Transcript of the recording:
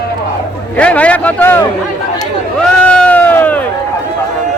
এই ভাইয়া কত? ওই।